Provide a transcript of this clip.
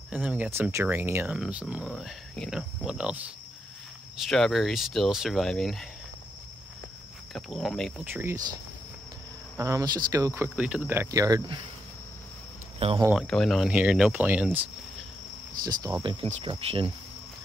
And then we got some geraniums and, you know, what else? Strawberries still surviving. A couple little maple trees. Let's just go quickly to the backyard. Not a whole lot going on here. No plans. It's just all been construction.